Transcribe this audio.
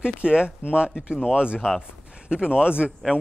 O que que é uma hipnose, Rafa? Hipnose é um